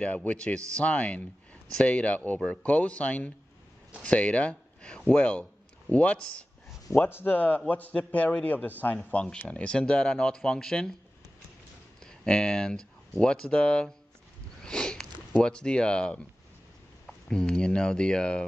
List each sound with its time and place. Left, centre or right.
0.0 s a man's voice: centre
6.9 s a man's voice: left; by 10.9 s centre
12.0 s speech: centre
14.6 s sniff: centre
15.3 s speech: centre